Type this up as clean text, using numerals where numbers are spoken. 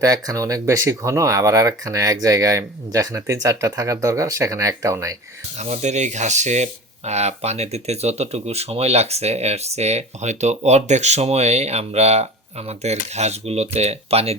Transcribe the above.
একখানে অনেক বেশি ঘন, আবার আরেকখানে এক জায়গায় যেখানে 3-4টা থাকার দরকার সেখানে একটাও নাই। আমাদের এই ঘাসে পানি দিতে যতটুকু সময় লাগছে এর চেয়ে হয়তো অর্ধেক সময়ে আমরা আমাদের ঘাসগুলোতে পানি।